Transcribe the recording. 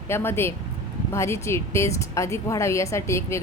यामध्ये भाजीची टेस्ट अधिक वाढावी यासाठी एक वेगळं.